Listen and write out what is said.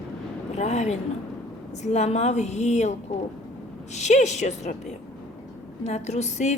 Правильно, зламав гілку. Ще що зробив? Натрусив.